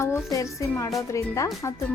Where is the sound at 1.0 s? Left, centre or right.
Left.